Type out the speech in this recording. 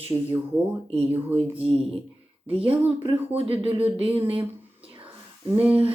Його і його дії. Диявол приходить до людини не